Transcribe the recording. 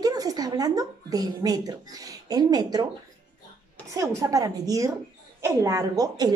¿Qué nos está hablando? Del metro. El metro se usa para medir el largo, el